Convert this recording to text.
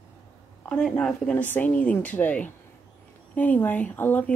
I don't know if we're going to see anything today. Anyway, I love you.